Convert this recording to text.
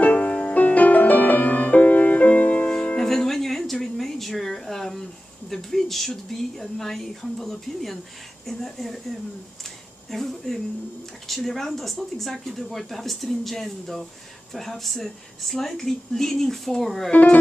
And then when you enter in major, the bridge should be, in my humble opinion, accelerando is not exactly the word, perhaps stringendo, perhaps slightly leaning forward.